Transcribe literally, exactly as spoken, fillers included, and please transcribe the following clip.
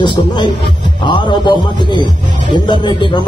చేసుకున్నాయి. ఆరో బహుమతిని ఇందర్ రెడ్డి.